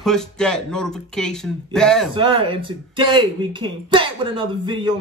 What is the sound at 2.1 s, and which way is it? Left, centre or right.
Speech, centre.